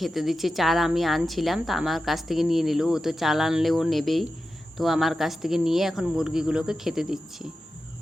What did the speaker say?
খেতে দিচ্ছি। চাল আমি আনছিলাম, তা আমার কাছ থেকে নিয়ে নিল। ও তো চাল আনলে ও নেবেই, তো আমার কাছ থেকে নিয়ে এখন মুরগিগুলোকে খেতে দিচ্ছি।